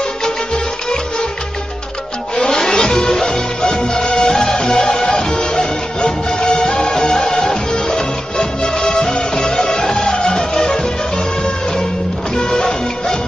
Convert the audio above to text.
(no speech)